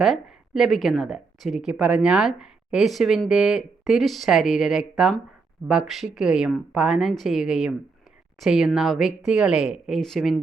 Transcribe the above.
ലഭിക്കുന്നത്. ചുരുക്കി പറഞ്ഞാൽ, യേശുവിന്റെ തിരുശരീര രക്തം ഭക്ഷിക്കുകയും പാനം ചെയ്യുകയും ചെയ്യുന്ന വ്യക്തികളെ യേശുവിന്റെ